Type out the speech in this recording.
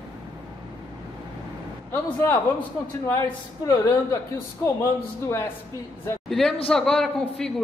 Vamos lá, vamos continuar explorando aqui os comandos do ESP0. Iremos agora configurar.